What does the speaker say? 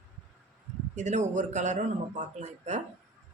இதில் ஒவ்வொரு கலரும் நம்ம பார்க்கலாம் இப்போ.